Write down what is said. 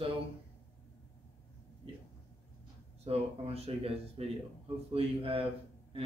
So I want to show you guys this video. Hopefully you have an